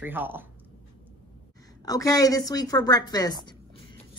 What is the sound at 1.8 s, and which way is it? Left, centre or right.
A woman's voice, centre.